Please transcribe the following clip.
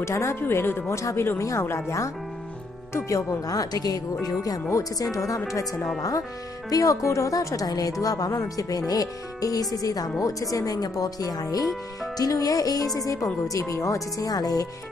ဒါနပြုတယ်လို့သဘောထားပေးလို့မရဘူးလားဗျာ။သူ့ပြောပုံကတကယ်ကိုအယိုးခံမို့ချက်ချင်းဒေါသမထွက်ချင်တော့ပါ။ပြီးတော့ကိုဒေါသထွက်တိုင်းလဲ သူကဘာမှမဖြစ်ဘဲနဲ့အေးအေးဆေးဆေးသာမို့ချက်ချင်းပဲငပေါ်ဖြစ်ရတယ်။ဒီလူရဲ့အေးအေးဆေးဆေးပုံကိုကြည့်ပြီးတော့ချက်ချင်းကလည်း